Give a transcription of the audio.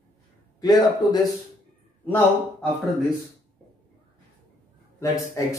Clear up to this? Now after this, let's